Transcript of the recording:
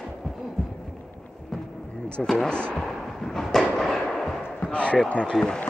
Co teraz? Świetna piła.